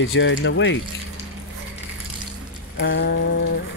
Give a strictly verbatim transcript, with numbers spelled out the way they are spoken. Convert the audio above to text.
During the week. Uh,